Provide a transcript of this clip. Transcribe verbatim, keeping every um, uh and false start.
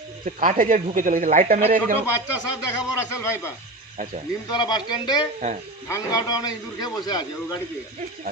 সে কাঠে যে ঢুকে চলে গেছে, লাইটটা মেরে রেখেছে। ছোট বাচ্চা সাপ দেখাবো রাসেল ভাইপার। আচ্ছা। নিমতলা বাস স্ট্যান্ডে। হ্যাঁ। ধান কাটা অনেক ইঁদুর খেয়ে বসে আছে ও গাড়িতে।